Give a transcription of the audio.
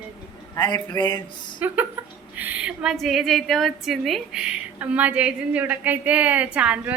Hi friends. మా జేజ్ అయితే వచ్చింది. మా జేజిని చూడకైతే చాలా.